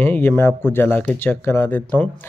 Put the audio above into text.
हैं। ये मैं आपको जला के चेक करा देता हूँ।